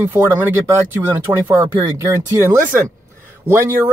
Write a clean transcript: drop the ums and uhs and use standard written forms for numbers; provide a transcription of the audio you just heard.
For it. I'm going to get back to you within a 24-hour period, guaranteed. And listen, when you're